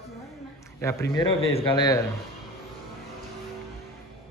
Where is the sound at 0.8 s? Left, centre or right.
Centre.